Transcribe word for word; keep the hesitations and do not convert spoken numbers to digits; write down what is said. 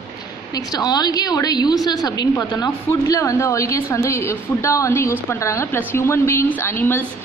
Next ஆல்கேவோட uses அப்படின்னு பார்த்தோம்னா ஃபுட்டில் வந்து ஆல்கேஸ் வந்து ஃபுட்டாக வந்து யூஸ் பண்ணுறாங்க. Plus human beings, animals.